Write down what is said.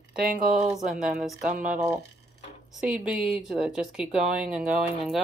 Dangles, and then this gunmetal seed beads that just keep going and going and